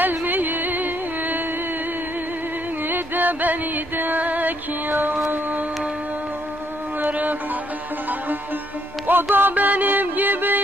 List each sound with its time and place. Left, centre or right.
0.0 s music: right
2.9 s music: right
7.0 s music: right
9.0 s music: right